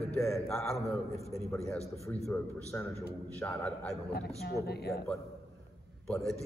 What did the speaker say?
The day, I don't know if anybody has the free throw percentage or what we shot. I haven't looked at the scorebook yet, but at the